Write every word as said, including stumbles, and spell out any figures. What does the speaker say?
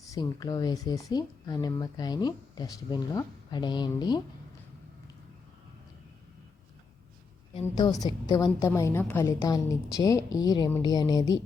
సింక్లో వేసేసి ఆ నిమ్మకాయని డస్ట్బిన్లో పడేయండి. ఎంతో శక్తివంతమైన ఫలితాలనిచ్చే ఈ రెమెడీ అనేది.